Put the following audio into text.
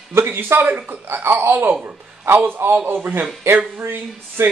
Look at you saw that all over him. I was all over him every single.